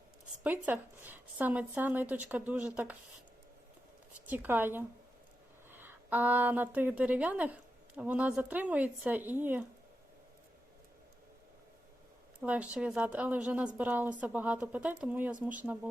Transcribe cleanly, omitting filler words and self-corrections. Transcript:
Спицях саме ця ниточка дуже так втікає. А на тих дерев'яних вона затримується і легше в'язати, але вже назбиралося багато петель, тому я змушена була.